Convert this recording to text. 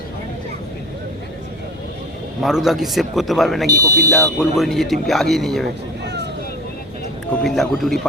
মারুদা কি সেভ করতে পারবে নাকি কপিলদা গোল করে নিজের টিমকে আগিয়ে নিয়ে যাবে? কপিলদা গুটি গুটি।